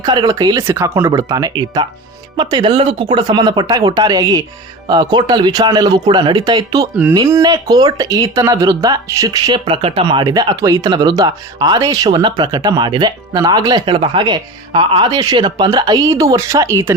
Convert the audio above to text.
ಅಧಿಕಾರಿಗಳ ಕೈಯಲ್ಲಿ ಸಿಕ್ಕಾಕೊಂಡು ಬಿಡ್ತಾನೆ ಈತ. ಮತ್ತೆ ಇದೆಲ್ಲದಕ್ಕೂ ಕೂಡ ಸಂಬಂಧಪಟ್ಟಾಗ ಒಟ್ಟಾರೆಯಾಗಿ ಕೋರ್ಟ್ನಲ್ಲಿ ವಿಚಾರಣೆ ಎಲ್ಲವೂ ಕೂಡ ನಡೀತಾ ಇತ್ತು. ನಿನ್ನೆ ಕೋರ್ಟ್ ಈತನ ವಿರುದ್ಧ ಶಿಕ್ಷೆ ಪ್ರಕಟ ಮಾಡಿದೆ ಅಥವಾ ಈತನ ವಿರುದ್ಧ ಆದೇಶವನ್ನ ಪ್ರಕಟ ಮಾಡಿದೆ. ನಾನು ಆಗ್ಲೇ ಹೇಳಿದ ಹಾಗೆ ಆ ಆದೇಶ ಏನಪ್ಪಾ ಅಂದ್ರೆ 5 ವರ್ಷ ಈತನಿಗೆ.